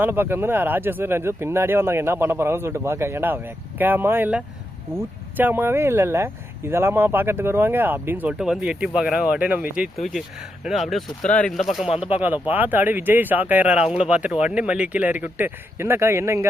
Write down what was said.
பக்கம் வந்து நான் ராஜேஸ்வரர் ரஞ்சித் பின்னாடியே வந்தாங்க, என்ன பண்ண போகிறாங்கன்னு சொல்லிட்டு பார்க்க. ஏன்னா வெக்கமா இல்லை, கூச்சமாவே இல்லைல்ல, இதெல்லாமா பார்க்கறதுக்கு வருவாங்க அப்படின்னு சொல்லிட்டு வந்து எட்டி பார்க்குறாங்க. உடனே நம்ம விஜய் தூக்கி அப்படியே சுற்றுறாரு இந்த பக்கம் அந்த பக்கம். அதை பார்த்து அப்படியே விஜய் ஷாக் ஆயிடுறாரு. அவங்கள பார்த்துட்டு உடனே மல்லி கீழே இறக்கி விட்டு, என்னக்கா என்ன இங்கே?